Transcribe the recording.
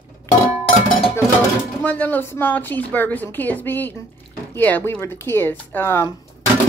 One of the little small cheeseburgers some kids be eating. Yeah, we were the kids.